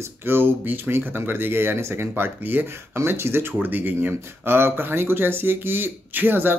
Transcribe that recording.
इसको बीच में ही ख़त्म कर दिया गया, यानी सेकंड पार्ट के लिए हमें चीज़ें छोड़ दी गई हैं। कहानी कुछ ऐसी है कि 6000